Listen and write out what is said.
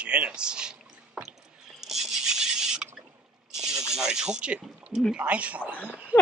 Jenners. You don't know he's hooked you. Nathan.